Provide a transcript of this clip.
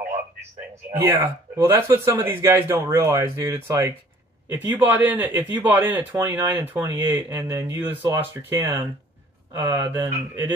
A lot of these things, you know? Yeah. Well, that's what some of these guys don't realize, dude. It's like if you bought in at 29 and 28 and then you just lost your can, then it